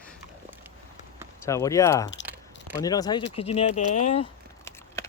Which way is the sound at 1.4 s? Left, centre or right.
Centre.